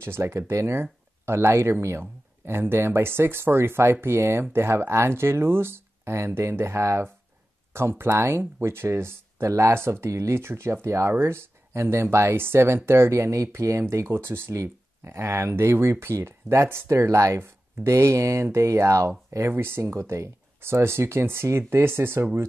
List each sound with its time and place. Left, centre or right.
0.0 s speech: right